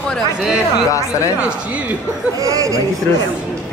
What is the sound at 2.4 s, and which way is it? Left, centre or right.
Speech, right.